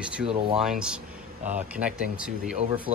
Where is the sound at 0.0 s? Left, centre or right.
Centre.